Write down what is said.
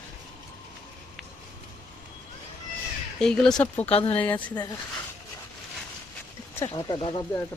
এইগুলো সব পোকা ধরে গেছে, দেখো। দেখছো? একটা গাদা দিয়ে একটা।